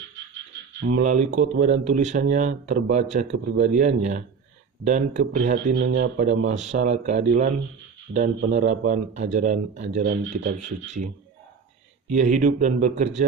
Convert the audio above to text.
Melalui khotbah dan tulisannya terbaca kepribadiannya dan keprihatinannya pada masalah keadilan dan penerapan ajaran-ajaran kitab suci. Ia hidup dan bekerja.